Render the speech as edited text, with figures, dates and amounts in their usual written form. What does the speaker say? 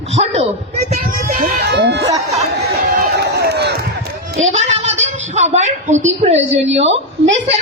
ঘটক। এবার আমাদের সবার অতি প্রয়োজনীয় মেসের।